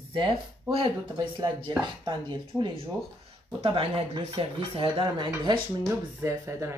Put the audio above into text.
بزاف. وهادو طبيصلات ديال الحطان ديال tous les jours. وطبعا هاد le service هذا ما عندهاش منه بزاف، هذا.